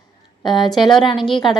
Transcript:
ചിലവരാണെങ്കിൽ കടല.